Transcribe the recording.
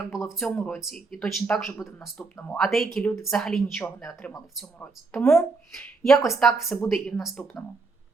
Було в цьому році, і точно так же буде в наступному. А деякі люди взагалі нічого не отримали в цьому році. Тому якось так все буде і в наступному.